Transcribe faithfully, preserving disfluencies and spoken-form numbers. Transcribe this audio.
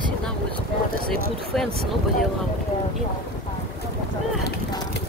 See, now it's border. They put fence, nobody allowed to go in.